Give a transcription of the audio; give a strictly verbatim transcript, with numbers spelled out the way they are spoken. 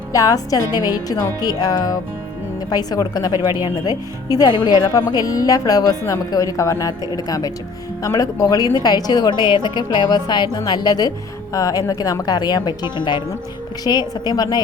Last അതിന്റെ wait നോക്കി ആ, ഉം, പൈസ കൊടുക്കുന്ന പരിപാടിയാണിത്. ഇത് അടിപൊളിയായിരുന്നു. അപ്പോൾ നമുക്ക് എല്ലാ ഫ്ലേവേഴ്സും നമുക്ക് ഒരു കവറിനകത്ത് എടുക്കാൻ പറ്റും. നമ്മൾ മുകളിൽ നിന്ന് കഴിച്ചത് കൊണ്ട് ഏതൊക്കെ ഫ്ലേവേഴ്സായിരുന്നു നല്ലത് ആ, എന്നൊക്കെ നമുക്കറിയാൻ പറ്റിയിട്ടുണ്ടായിരുന്നു. പക്ഷേ സത്യം പറഞ്ഞാൽ.